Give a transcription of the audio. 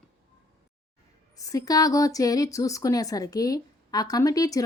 Chicago చేరి చూసుకునేసరికి ఆ committee.